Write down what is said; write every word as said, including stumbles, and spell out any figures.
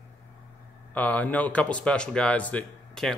Uh, I know a couple special guys that can't.